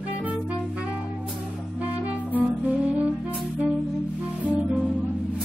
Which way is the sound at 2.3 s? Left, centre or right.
Right.